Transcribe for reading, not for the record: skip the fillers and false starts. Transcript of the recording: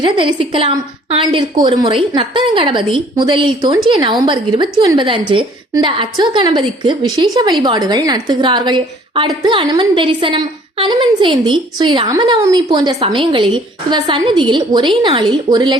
தரிசிக்கலாம். ஆண்டிற்கு ஒரு முறை நத்தன கணபதி முதலில் தோன்றிய நவம்பர் 29 அன்று இந்த அச்சோ கணபதிக்கு விசேஷ வழிபாடுகள் நடத்துகிறார்கள். அடுத்து அனுமன் தரிசனம். அனுமன் ஜெயந்தி, ஸ்ரீ ராமநவமி போன்ற சமயங்களில் இவர் சந்நிதியில் ஒரே நாளில் 1